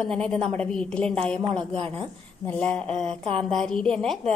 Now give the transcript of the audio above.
തന്നെ ഇത് നമ്മുടെ വീട്ടിലുണ്ടായ മുളകാണ്. നല്ല കാന്താരിയുടെ തന്നെ.